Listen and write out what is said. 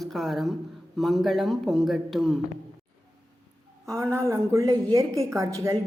நமஸ்காரம். மங்களம் பொங்கட்டும். ஆனால் அங்குள்ள இயற்கை காட்சிகள்.